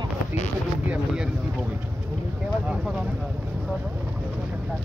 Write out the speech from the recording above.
302 की FIR हो गई। केवल 302 नहीं, 302।